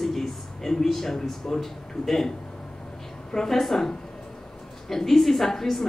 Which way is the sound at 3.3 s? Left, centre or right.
Centre.